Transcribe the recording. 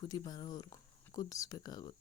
ಕುದಿ ಬರೋವರೆಗೂ ಕುದಿಸ್ಬೇಕಾಗುತ್ತೆ.